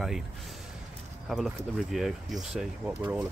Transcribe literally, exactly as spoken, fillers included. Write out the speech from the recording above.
Have a look at the review, you'll see what we're all about.